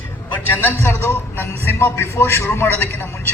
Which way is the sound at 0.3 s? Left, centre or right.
Left.